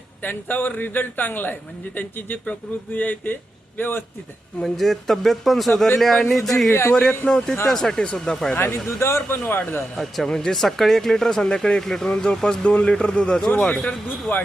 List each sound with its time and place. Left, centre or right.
0.2 s a man's voice: left
4.6 s a man's voice: centre
8.5 s speech: left
9.0 s speech: left
9.5 s speech: left
10.2 s speech: centre